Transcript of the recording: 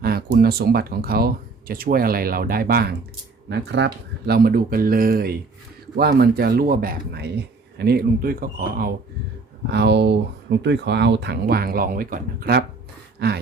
คุณสมบัติของเขาจะช่วยอะไรเราได้บ้างนะครับ เรามาดูกันเลย ว่ามันจะรั่วแบบไหน อันนี้ลุงตุ้ยก็ขอเอา ลุงตุ้ยขอเอาถังวางรองไว้ก่อนนะครับ